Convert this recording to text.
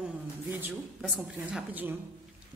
Um vídeo das comprinhas rapidinho.